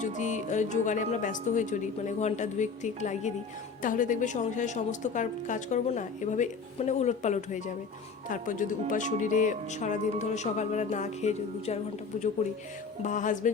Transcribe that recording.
যদি জোগাড়ে আমরা ব্যস্ত হয়ে চলি, মানে ঘন্টা দুয়েক ঠিক লাগিয়ে দিই, তাহলে দেখবে সংসারের সমস্ত কাজকর্ম না এভাবে মানে উলট পালট হয়ে যাবে। তারপর যদি উপাস শরীরে সারাদিন ধরো সকালবেলা না খেয়ে যদি 2-4 ঘন্টা পুজো করি, বা হাজব্যান্ড।